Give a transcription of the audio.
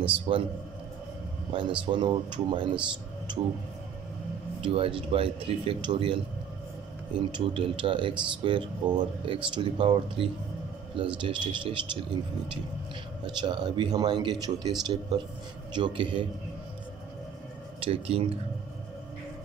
1 minus 1 over 2 minus 2 divided by 3 factorial into delta x square over x to the power 3 plus dash dash dash till infinity। अच्छा, अभी हम आएंगे चौथे step पर, जो कि है टेकिंग।